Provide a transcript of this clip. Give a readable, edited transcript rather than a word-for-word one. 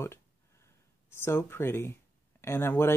So pretty. And then what I